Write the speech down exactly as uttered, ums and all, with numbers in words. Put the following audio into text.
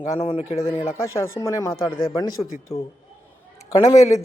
ಗಾನವನ್ನು ಕೇಳಿದ ನೀಲಾಕಾಶ ಸುಮ್ಮನೆ ಮಾತಾಡದೆ ಬಣ್ಣಿಸುತ್ತಿತ್ತು. ಕಣಿವೆಯಲ್ಲಿದ್ದ.